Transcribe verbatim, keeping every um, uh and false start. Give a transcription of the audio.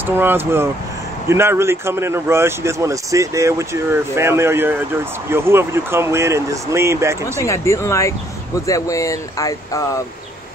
Restaurants where you're not really coming in a rush. You just want to sit there with your yeah. family or your, your, your whoever you come with and just lean back. One thing I didn't like was that when I uh,